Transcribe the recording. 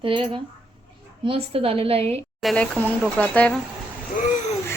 तर हे बघा, मस्त झालेला आहे खमंग ढोकळा तयार.